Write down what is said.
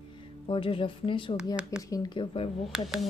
और जो रफनेस होगी आपकी स्किन के ऊपर वो ख़त्म।